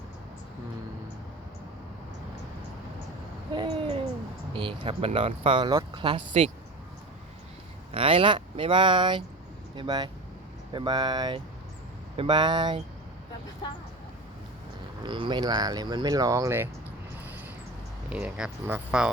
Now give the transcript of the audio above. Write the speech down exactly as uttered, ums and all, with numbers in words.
อืม เอ้ยนี่ครับมานอนเฝ้ารถคลาสสิก หายละ บ๊ายบายบ๊ายบาย บ๊ายบาย บ๊ายบาย อืมไม่ลาเลยมันไม่ร้องเลย นี่นะครับ มาเฝ้า